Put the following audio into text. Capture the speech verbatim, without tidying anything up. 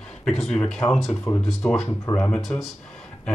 Because we've accounted for the distortion parameters.